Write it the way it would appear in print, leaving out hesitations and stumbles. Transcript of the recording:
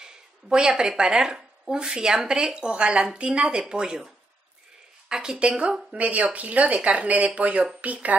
Voy a preparar un fiambre o galantina de pollo. Aquí tengo medio kilo de carne de pollo picada.